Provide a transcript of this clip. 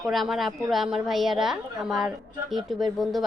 পরে আমার আপুরা, আমার ভাইয়ারা, আমার ইউটিউবের বন্ধু।